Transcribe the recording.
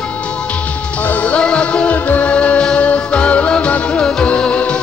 Ağlama Kıbrıs, ağlama Kıbrıs.